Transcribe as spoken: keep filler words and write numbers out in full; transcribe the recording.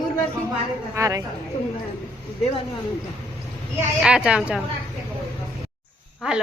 હા રે, આ જાવ જાવ. હાલો.